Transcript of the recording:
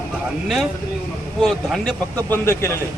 धान्य फक्त बंद केलेलं आहे.